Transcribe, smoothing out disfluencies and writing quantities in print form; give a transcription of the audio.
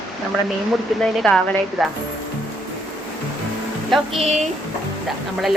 നമ്മളെ മീൻ മുറിക്കുന്നതിന് കാവലായിട്ട് ഇതാ ലോക്കി. ഇതാ നമ്മളെ.